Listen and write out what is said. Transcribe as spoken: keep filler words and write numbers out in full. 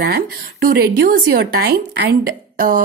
RAM to reduce your time and uh,